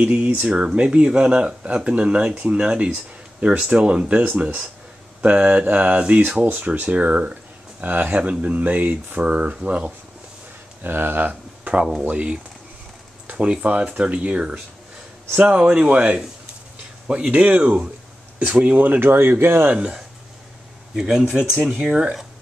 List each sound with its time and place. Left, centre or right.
0.1 s speech: right
5.2 s speech: right
7.8 s speech: right
9.2 s speech: right
10.8 s speech: right
11.2 s a sound: right
12.1 s speech: right
18.9 s speech: right
19.7 s speech: centre